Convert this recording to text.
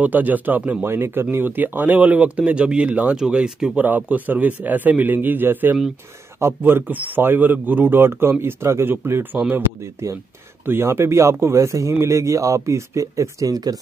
होता, जस्ट आपने माइनिंग करनी होती है। आने वाले वक्त में जब ये लॉन्च होगा इसके ऊपर आपको सर्विस ऐसे मिलेंगी जैसे अपवर्क, फाइवर, guru.com इस तरह के जो प्लेटफॉर्म है वो देते हैं। तो यहाँ पे भी आपको वैसे ही मिलेगी, आप इस पे एक्सचेंज कर।